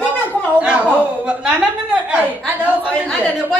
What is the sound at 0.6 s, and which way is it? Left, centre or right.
Speech, centre.